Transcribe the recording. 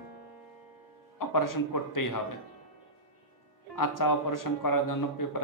Operation করতেই হবে। আচ্ছা, অপারেশন করার জন্য।